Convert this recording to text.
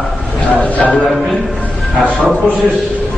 চালু রাখবেন। আর সর্বশেষ।